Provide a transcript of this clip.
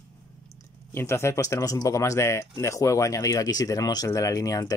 Y entonces pues tenemos un poco más de juego añadido aquí si tenemos el de la línea anterior.